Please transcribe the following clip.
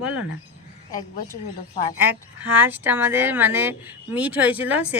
বলো না। এক বছর হলো ফার্স্ট। এক ফার্স্ট আমাদের মানে মিট হয়েছিল। সে।